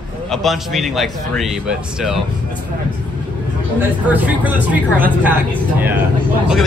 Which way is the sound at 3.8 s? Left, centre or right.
Centre.